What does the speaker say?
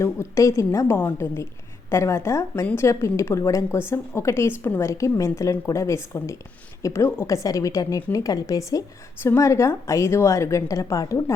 ఉత్తయి తిన్నా బాగుంటుంది. తర్వాత మంచిగా పిండి పులవడం కోసం 1 టీ స్పూన్ వరకు మెంతులను కూడా వేసుకోండి. ఇప్పుడు ఒకసారి వీటన్నిటిని కలిపేసి సుమారుగా 5-6 గంటల పాటు.